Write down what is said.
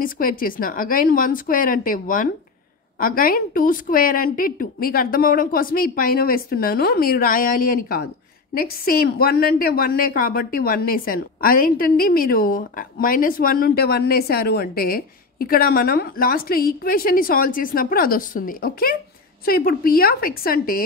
Square చేసిన, again 1 square అంటే 1, again 2 square అంటే 2. మీకు అర్థం అవడం కోసమే ఈ పైన వేస్తున్నాను, మీరు రాయాలి అని కాదు. నెక్స్ట్ సేమ్ 1 అంటే 1 కాబట్టి 1 వేసాను. అదేంటండి మీరు -1 ఉంటే 1 వేసారు అంటే ఇక్కడ మనం లాస్ట్లో ఈక్వేషన్ని సాల్వ్ చేసినప్పుడు అది వస్తుంది. ఓకే, సో ఇప్పుడు P of X అంటే